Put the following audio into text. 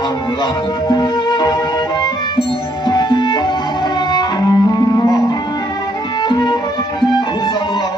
Melaka.